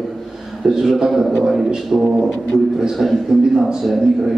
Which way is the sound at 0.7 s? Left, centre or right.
Centre.